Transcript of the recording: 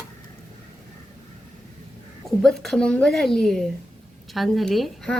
खूपच खमंग झाली आहे. छान झाली. हा.